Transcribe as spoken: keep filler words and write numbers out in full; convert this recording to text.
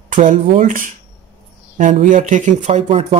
twelve volt, and we are taking five point one.